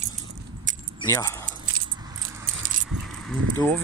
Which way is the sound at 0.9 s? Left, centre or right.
Centre.